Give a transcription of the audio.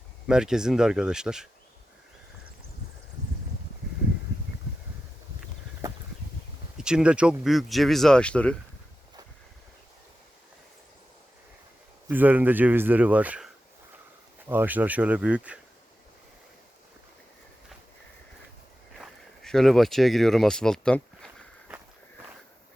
Merkezinde arkadaşlar. İçinde çok büyük ceviz ağaçları. Üzerinde cevizleri var. Ağaçlar şöyle büyük. Şöyle bahçeye giriyorum asfalttan.